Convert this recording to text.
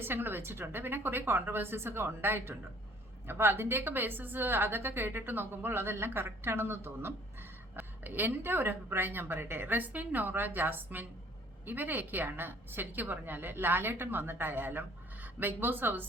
നിർദ്ദേശങ്ങൾ വെച്ചിട്ടുണ്ട്. പിന്നെ കുറേ കോൺട്രവേഴ്സീസ് ഒക്കെ ഉണ്ടായിട്ടുണ്ട്. അപ്പോൾ അതിന്റെയൊക്കെ ബേസിസ് അതൊക്കെ കേട്ടിട്ട് നോക്കുമ്പോൾ അതെല്ലാം കറക്റ്റാണെന്ന് തോന്നും. എന്റെ ഒരു അഭിപ്രായം ഞാൻ പറയട്ടെ, റസ്മിൻ, നോറ, ജാസ്മിൻ ഇവരെയൊക്കെയാണ് ശരിക്കും പറഞ്ഞാൽ ലാലേട്ടൻ വന്നിട്ടായാലും big boss house.